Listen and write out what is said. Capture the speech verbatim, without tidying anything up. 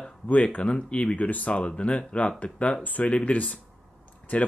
Bu ekranın iyi bir görüş sağladığını rahatlıkla söyleyebiliriz.